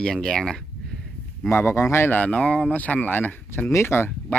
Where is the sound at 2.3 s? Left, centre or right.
Centre.